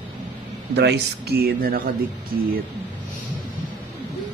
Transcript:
Dry skin na nakadikit.